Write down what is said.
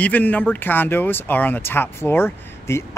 Even numbered condos are on the top floor. The